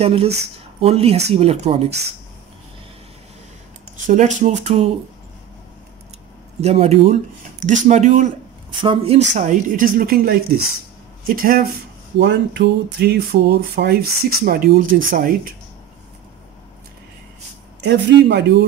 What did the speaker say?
Channel is only Haseeb Electronics. So let's move to the module. This module from inside, it is looking like this. It have 1, 2, 3, 4, 5, 6 modules inside. Every module